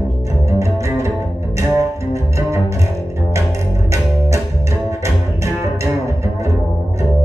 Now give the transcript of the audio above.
(no speech)